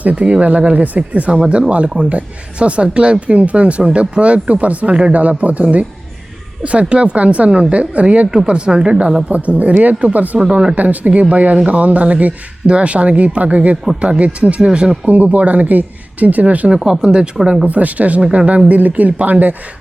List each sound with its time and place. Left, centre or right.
0.0 s speech: right
8.4 s speech: right
9.3 s speech: right
10.3 s speech: right
10.8 s speech: right
15.0 s speech: right
16.8 s speech: centre
17.7 s speech: right
18.7 s speech: right